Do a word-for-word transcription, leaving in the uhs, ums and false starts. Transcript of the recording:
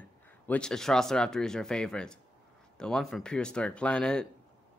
Which Atrociraptor is your favorite? The one from Prehistoric Planet.